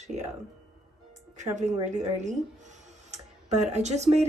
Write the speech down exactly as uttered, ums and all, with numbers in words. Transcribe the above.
Yeah, traveling really early. But I just made